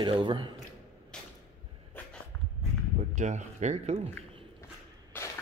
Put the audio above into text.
Over. But very cool.